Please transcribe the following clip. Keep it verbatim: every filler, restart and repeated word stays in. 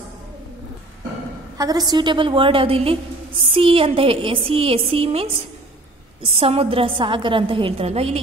ಹಾಗಾದರೆ suitable word ಯಾವುದು ಇಲ್ಲಿ? ಸಿ ಅಂತ. C C means ಸಮುದ್ರ, ಸಾಗರ ಅಂತ ಹೇಳ್ತಾರಲ್ವ ಇಲ್ಲಿ.